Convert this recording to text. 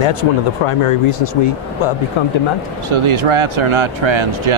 That's one of the primary reasons we become demented. So these rats are not transgenic.